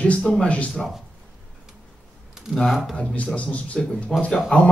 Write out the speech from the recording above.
Gestão magistral na administração subsequente. De modo que há uma